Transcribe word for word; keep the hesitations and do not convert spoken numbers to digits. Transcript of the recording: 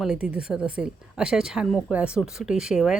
मला इथे दिसत असेल. अशा छान मोकळ्या सुटसुटी शेवया.